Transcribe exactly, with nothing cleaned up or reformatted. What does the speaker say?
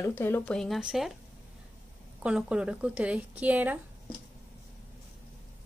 Ustedes lo pueden hacer con los colores que ustedes quieran.